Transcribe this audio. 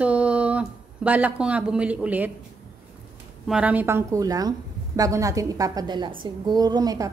So, balak ko nga bumili ulit. Marami pang kulang bago natin ipapadala. Siguro may